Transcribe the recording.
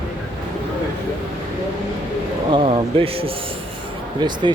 Aa, 500 PlayStation.